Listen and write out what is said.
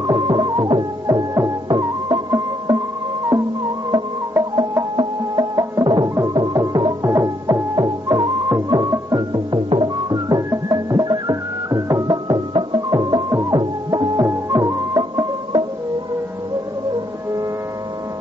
(no speech)